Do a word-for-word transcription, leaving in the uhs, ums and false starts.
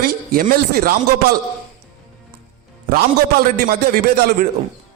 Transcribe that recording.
MLC Ram Gopal Ram Gopal Reddy మధ్య విభేదాలు వి-